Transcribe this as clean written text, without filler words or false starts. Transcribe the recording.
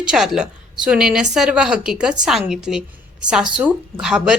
विचारलं. सुनेनं सर्व हकीकत सांगितली. सासू घाबरली.